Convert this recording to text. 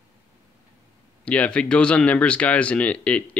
Yeah, if it goes on numbers, guys, and it